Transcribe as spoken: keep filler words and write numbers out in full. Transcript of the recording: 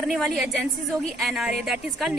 करने वाली एजेंसीज होगी N R A, that is called.